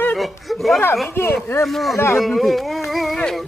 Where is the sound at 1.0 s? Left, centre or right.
Left.